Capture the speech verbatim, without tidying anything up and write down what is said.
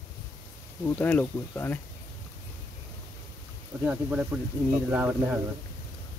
ඌ තමයි ලොකු එකා නේ. ඔතින් අතින් පොඩ පොඩි මීට ලාවට මෙහාට.